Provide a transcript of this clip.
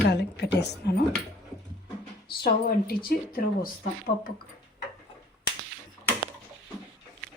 పెట్టేస్తున్నాను. స్టవ్ అంటించి తిరగోస్తాం పప్పుకు.